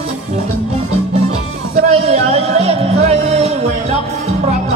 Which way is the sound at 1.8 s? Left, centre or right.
Right.